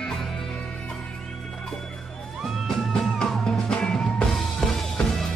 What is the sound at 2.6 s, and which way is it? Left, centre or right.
Music, centre.